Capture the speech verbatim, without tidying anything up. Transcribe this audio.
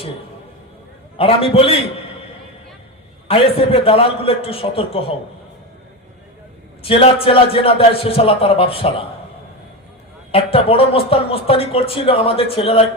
আর আমি বলি, আইএসএফ এর দালালগুলো একটু সতর্ক হও। চেলা চেলা জেনা দেয় সে শালা তার বাপশালা। একটা বড় মস্তান মস্তানি করছিল, আমাদের ছেলেরা।